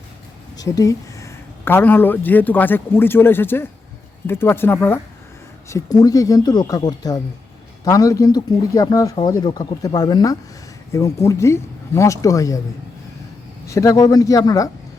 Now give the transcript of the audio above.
সেটি কারণ হলো, যেহেতু গাছে কুঁড়ি চলে এসেছে, দেখতে পাচ্ছেন আপনারা, সেই কুঁড়িকে কিন্তু রক্ষা করতে হবে। তা নাহলে কিন্তু কুঁড়িকে আপনারা সহজে রক্ষা করতে পারবেন না এবং কুঁড়িটি নষ্ট হয়ে যাবে। সেটা করবেন কি আপনারা?